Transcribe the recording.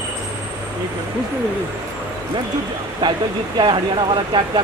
Ma'am, जो title जीत के आया हरियाणा वाला, क्या क्या?